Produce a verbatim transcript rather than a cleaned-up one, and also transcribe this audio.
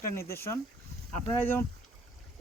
একটা নিদর্শন। আপনারা যেমন।